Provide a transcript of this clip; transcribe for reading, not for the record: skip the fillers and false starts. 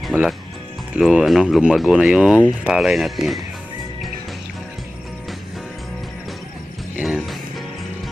Lumago na yung palay natin yan. Yan.